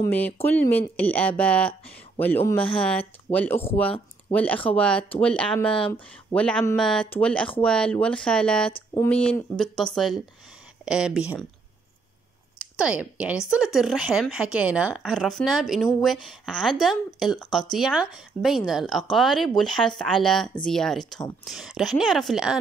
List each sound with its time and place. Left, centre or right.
0.0 s a woman's voice: centre
8.7 s speech: left
9.1 s a woman's voice: centre
12.7 s a woman's voice: centre